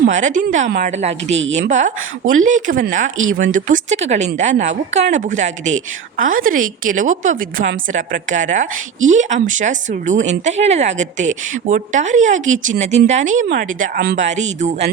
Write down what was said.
ಮರದಿಂದ ಮಾಡಲಾಗಿದೆ ಎಂಬ ಉಲ್ಲೇಖವನ್ನು ಈ ಒಂದು ಪುಸ್ತಕಗಳಿಂದ ನಾವು ಕಾಣಬಹುದಾಗಿದೆ. ಆದರೆ ಕೆಲವೊಬ್ಬ ವಿದ್ವಾಂಸರ ಪ್ರಕಾರ ಈ ಅಂಶ ಸುಳ್ಳು ಅಂತ ಹೇಳಲಾಗುತ್ತೆ. ಒಟ್ಟಾರೆಯಾಗಿ ಚಿನ್ನದಿಂದಾನೇ ಮಾಡಿದ ಅಂಬಾರಿ ಇದು.